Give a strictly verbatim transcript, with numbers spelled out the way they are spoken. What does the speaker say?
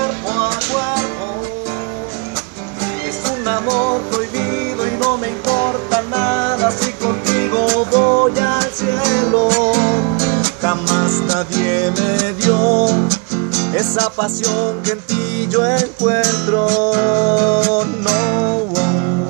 Cuerpo a cuerpo. Es un amor prohibido y no me importa nada si contigo voy al cielo. Jamás nadie me dio esa pasión que en ti yo encuentro. No.